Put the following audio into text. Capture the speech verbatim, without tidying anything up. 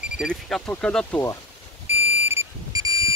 Que ele fica tocando à toa.